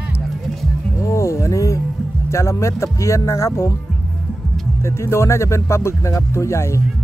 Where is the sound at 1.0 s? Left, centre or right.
Left.